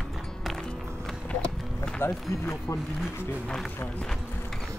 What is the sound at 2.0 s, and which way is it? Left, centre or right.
Speech, left.